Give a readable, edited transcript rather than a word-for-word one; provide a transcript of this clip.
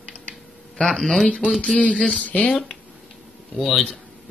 That noise what you just heard was